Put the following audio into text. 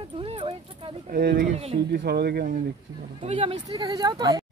এই দেখি সিডি সরো দেখি, আমি দেখছি। তুমি যা মিস্ত্রির কাছে যাও তো।